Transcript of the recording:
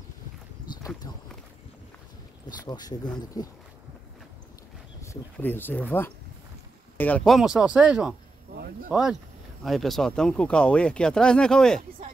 Aqui então. Pessoal chegando aqui. Deixa eu preservar. Aí, galera, pode mostrar vocês, João? Pode. Pode? Aí, pessoal, estamos com o Cauê aqui atrás, né, Cauê?